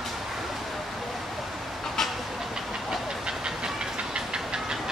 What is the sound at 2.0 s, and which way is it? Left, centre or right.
Train, centre.